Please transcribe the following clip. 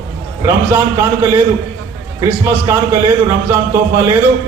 రంజాన్ కానుక లేదు, క్రిస్మస్ కానుక లేదు, రంజాన్ తోఫా లేదు.